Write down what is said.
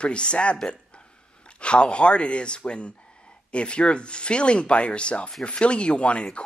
Pretty sad, but how hard it is when if you're feeling by yourself, you're feeling you wanting to